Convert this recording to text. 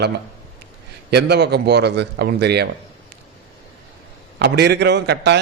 நிலைமை, எந்த பக்கம் போகிறது அப்படின்னு தெரியாமல். அப்படி இருக்கிறவங்க கட்டாயம்.